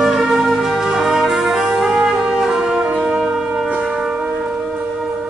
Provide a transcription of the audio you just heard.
(no speech)